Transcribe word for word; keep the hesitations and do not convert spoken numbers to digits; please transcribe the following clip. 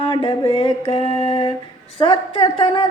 ಮಾಡಬೇಕ. ಸತ್ಯತನ.